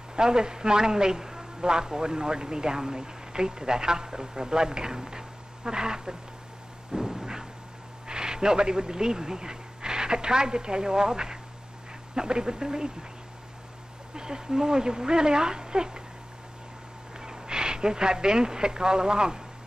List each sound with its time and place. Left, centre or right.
0.1 s a man's voice: right
6.9 s a sound: centre
8.1 s a man's voice: right
14.1 s a man's voice: right
17.2 s speech: right